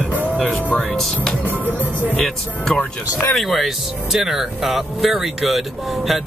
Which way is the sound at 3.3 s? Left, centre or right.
Centre.